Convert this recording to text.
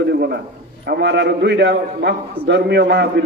দিব না, আমার আরো দুইটা ধর্মীয় মাহফিল।